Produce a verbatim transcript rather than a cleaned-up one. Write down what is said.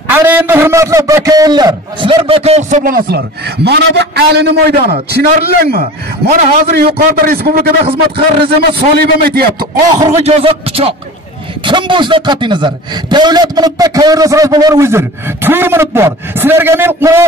Ana endi hurmatli bakovullar, sizlar bakovul hisoblanasizlar. Mana bu Alini maydoni, tushunarlimi? Mana hozir yuqorida respublikada xizmat qilgan Rizamat Soliyeva aytyapti. Oxirgi jazo pichoq. Kim bo'lishidan qat'iy nazar. Davlat minutda qayerda siroj bo'lgan o'zir. to'rt minut bor. Sizlarga men.